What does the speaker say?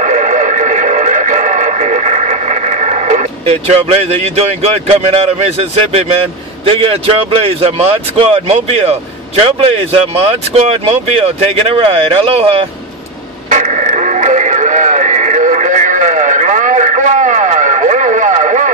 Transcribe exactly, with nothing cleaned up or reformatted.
Hey, Trailblazer, you doing good coming out of Mississippi, man. Take care, Trailblazer, Mod Squad Mobile. Trailblazer, Mod Squad Mobile, taking a ride. Aloha. Take a ride, take a ride. Mod Squad, worldwide, worldwide.